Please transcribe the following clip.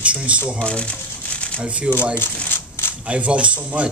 Train so hard. I feel like I evolved so much.